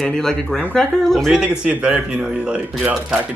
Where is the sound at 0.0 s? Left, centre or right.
Centre.